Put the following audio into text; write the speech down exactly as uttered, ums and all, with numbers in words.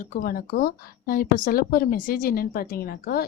எல்லாருக்கும் வணக்கம். நான் இப்போ சொல்ல போகிற மெசேஜ் என்னென்னு பார்த்தீங்கன்னாக்கா,